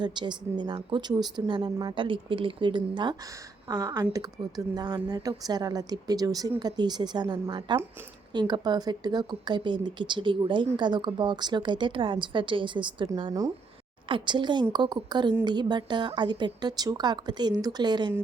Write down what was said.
వచ్చేసింది నాకు. చూస్తున్నాను అనమాట, లిక్విడ్ లిక్విడ్ ఉందా, అంటుకుపోతుందా అన్నట్టు ఒకసారి అలా తిప్పి చూసి ఇంకా తీసేసాను అనమాట. ఇంకా పర్ఫెక్ట్గా కుక్ అయిపోయింది కిచిడి కూడా. ఇంకా అదొక బాక్స్లోకి అయితే ట్రాన్స్ఫర్ చేసేస్తున్నాను. యాక్చువల్గా ఇంకో కుక్కర్ ఉంది, బట్ అది పెట్టొచ్చు, కాకపోతే ఎందుకు లేరు.